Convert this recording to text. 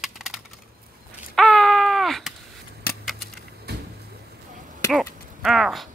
Ah! Oh, ah.